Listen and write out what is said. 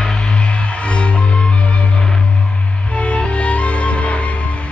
(no speech)